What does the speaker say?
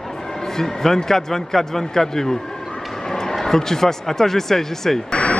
24, 24, 24, Vévo. Faut que tu fasses. Attends, j'essaye, j'essaye.